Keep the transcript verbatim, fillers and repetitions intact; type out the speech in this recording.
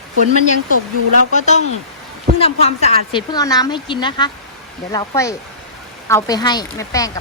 ฝนมันยังตกอยู่เราก็ต้องเพิ่งทำความสะอาดเสร็จเพิ่งเอาน้ำให้กินนะคะ เดี๋ยวเราค่อย เอาไปให้แม่แป้งกับ